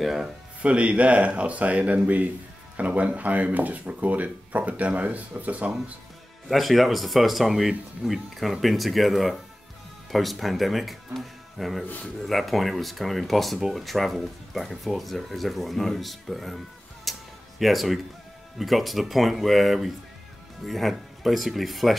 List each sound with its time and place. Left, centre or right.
0.0 s speech: centre
0.6 s speech: right
6.5 s speech: centre
11.8 s a man's voice: left
12.3 s speech: centre